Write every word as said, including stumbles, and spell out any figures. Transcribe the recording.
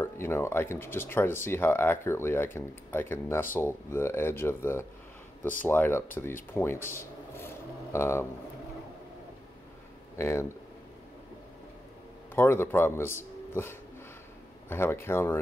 You know, I can just try to see how accurately I can I can nestle the edge of the, the slide up to these points. Um, and part of the problem is the, I have a counter.